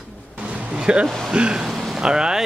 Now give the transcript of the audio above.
You good? All right.